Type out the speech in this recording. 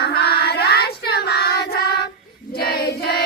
महाराष्ट्र माझा, जय जय.